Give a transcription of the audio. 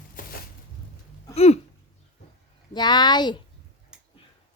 ยาย